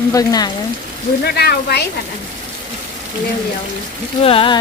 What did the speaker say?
เบิ่งหน้ายัง บุญเราดาวไว้ผัดอัน เร็วๆ เออ